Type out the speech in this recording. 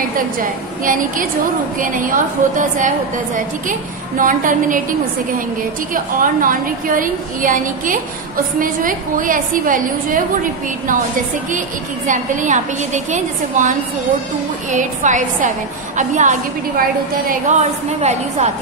तक जाए, यानी कि जो रुके नहीं और होता जाए होता जाए, ठीक है, नॉन टर्मिनेटिंग उसे कहेंगे, ठीक है। और नॉन रिक्योरिंग यानी कि उसमें जो है कोई ऐसी वैल्यू जो है वो रिपीट ना हो। जैसे कि एक एग्जांपल है यहाँ पे, ये देखें जैसे 1 4 2 8 5 7, अब ये आगे भी डिवाइड होता रहेगा और इसमें वैल्यूज आती।